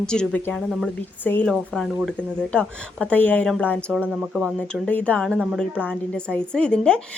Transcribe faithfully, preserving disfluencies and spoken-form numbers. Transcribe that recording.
അഞ്ച് രൂപയ്ക്കാണ് നമ്മൾ ബിഗ് സെയിൽ ഓഫറാണ് കൊടുക്കുന്നത് കേട്ടോ. പത്തയ്യായിരം പ്ലാന്റ്സോളം നമുക്ക് വന്നിട്ടുണ്ട്. ഇതാണ് നമ്മുടെ ഒരു പ്ലാന്റിന്റെ സൈസ്. ഇതിന്റെ.